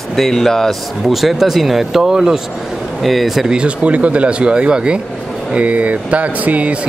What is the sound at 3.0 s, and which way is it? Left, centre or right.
Speech, centre.